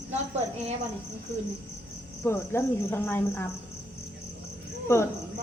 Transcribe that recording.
ນອນເປີດແອບໍ່ນີ້ກາງຄືນນີ້? เปิดแล้ว มันอยู่ทางในมันอับ เปิด